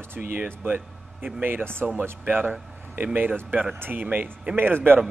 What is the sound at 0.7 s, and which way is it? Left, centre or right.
Speech, right.